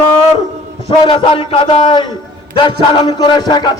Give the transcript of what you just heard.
স্বৈরাচারী কাদায় দেশ স্বাধীন করে শেখ হাসিনা।